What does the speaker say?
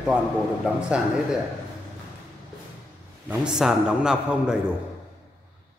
Toàn bộ được đóng sàn hết đấy ạ. Đóng sàn, đóng la phông đầy đủ.